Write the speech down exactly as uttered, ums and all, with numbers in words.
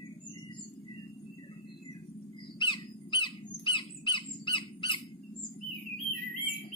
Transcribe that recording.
(no speech)